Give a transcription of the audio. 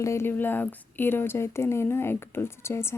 Daily vlogs. ఈరోజు అయితే నేను ఎగ్ పులుసు చేశాను.